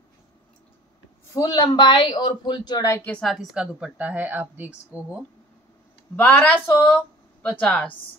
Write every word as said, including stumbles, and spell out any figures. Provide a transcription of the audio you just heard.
Full लंबाई और full चौड़ाई के साथ इसका दुपट्टा है, आप देख सको हो। बारह सौ पचास।